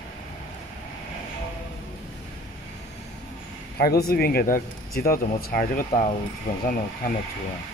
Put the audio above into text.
拍个视频给他知道怎么拆这个刀，基本上都看得出来。